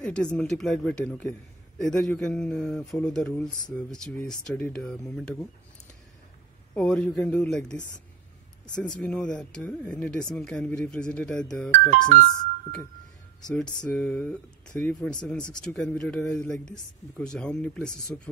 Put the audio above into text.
It is multiplied by 10. Okay, either you can follow the rules which we studied a moment ago, or you can do like this. Since we know that any decimal can be represented as the fractions, okay, so it's 3.762 can be written as like this, because how many places of